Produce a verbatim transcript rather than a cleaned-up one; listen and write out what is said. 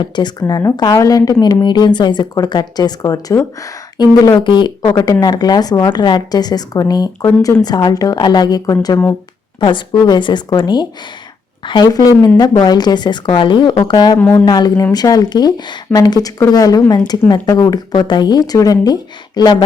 Cut చేసుకున్నాను. కావాలంటే మీరు మీడియం సైజుకి కూడా కట్ చేసుకోవచ్చు. ఇందులోకి ఒకటిన్నర glass water add చేసేసుకొని, కొంచెం సాల్ట్, అలాగే కొంచెం పసుపు వేసేసుకొని హై ఫ్లేమ్ మీద బాయిల్ చేసేసుకోవాలి. ఒక మూడు నాలుగు నిమిషాలకి మనకి చిక్కుడుకాయలు మంచిగా మెత్తగా ఉడికిపోతాయి. చూడండి, ఇలా.